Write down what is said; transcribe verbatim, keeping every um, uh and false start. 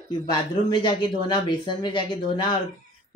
कि बाथरूम में जाके धोना, बेसन में जाके धोना और।